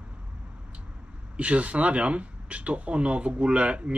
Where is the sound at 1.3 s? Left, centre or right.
Right.